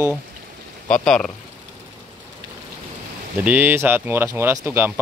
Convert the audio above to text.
kotor. Jadi saat nguras-nguras tuh gampang.